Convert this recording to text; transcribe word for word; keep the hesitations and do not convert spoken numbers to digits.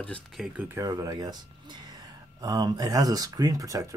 Just take good care of it, I guess. Um, it has a screen protector.